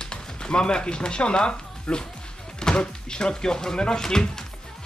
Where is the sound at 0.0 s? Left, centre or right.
Left.